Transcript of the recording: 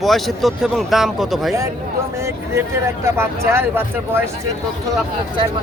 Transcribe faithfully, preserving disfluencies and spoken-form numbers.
বয়সের তথ্য এবং দাম কত ভাই? একদম এক রেটের একটা বাচ্চা। এই বাচ্চার বয়স যে তথ্য আপনার চার মাস।